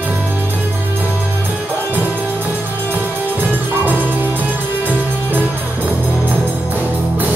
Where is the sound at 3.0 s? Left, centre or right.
Right.